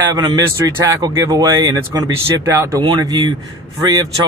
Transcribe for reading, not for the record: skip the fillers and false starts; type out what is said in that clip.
Having a mystery tackle giveaway, and it's going to be shipped out to one of you free of charge.